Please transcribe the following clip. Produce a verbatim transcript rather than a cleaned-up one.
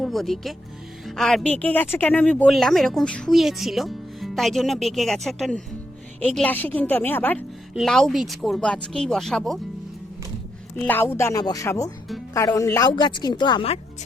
পূর্ব দিকে। আর বেঁকে গেছে কেন আমি বললাম, এরকম শুয়েছিল তাই জন্য বেঁকে গেছে। একটা এই গ্লাসে কিন্তু আমি আবার লাউ বীজ করব, আজকেই বসাবো, লাউ দানা বসাবো, কারণ লাউ গাছ কিন্তু আমার।